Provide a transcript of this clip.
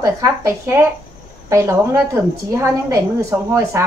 Pay khắp pay khék, pay lóng ꞌnớ, thậm chí ꞌháu ꞌnhắng đảy ꞌmự 200.